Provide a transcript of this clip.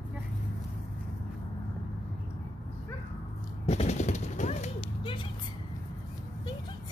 Here. Your treats. Your treats.